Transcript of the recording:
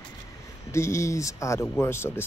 These are the words of the